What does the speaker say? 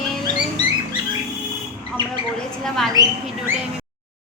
আমরা বলেছিলাম আগের ভিডিওটায় আমি।